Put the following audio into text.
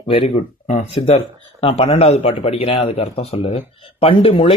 Very good. Siddharth, நான் 12வது பாட்டு படிக்கிறேன், அதுக்கு அர்த்தம் சொல்லு. பண்டு முளை.